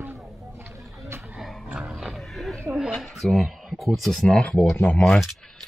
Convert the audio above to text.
So, kurzes Nachwort nochmal.